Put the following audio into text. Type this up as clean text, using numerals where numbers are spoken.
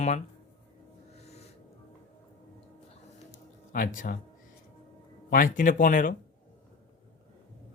সমান। আচ্ছা, 5 3 15।